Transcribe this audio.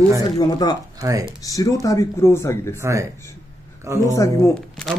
黒ウサギはまた、はい、白旅黒ウサギです。はい。黒ウサギも。